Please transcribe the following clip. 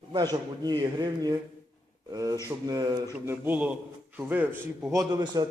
В межах 1 гривні, щоб не було, щоб ви всі погодилися.